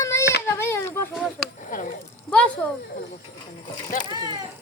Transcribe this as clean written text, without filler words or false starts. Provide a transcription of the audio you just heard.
বসো বসো বসো। দেখো তুমি।